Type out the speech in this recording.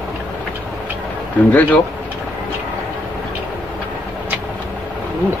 Yun guys, oh.